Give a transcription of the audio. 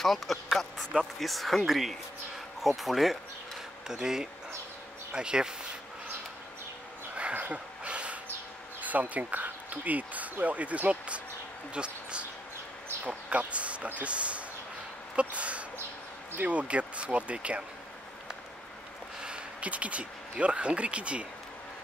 Found a cat that is hungry. Hopefully today I have something to eat. Well, it is not just for cats, that is, but they will get what they can. Kitty, kitty, you're hungry, kitty.